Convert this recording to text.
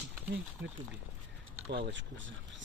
Ні, не побіг. Паличку взяв.